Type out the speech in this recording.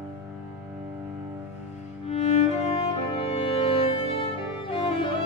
(no speech)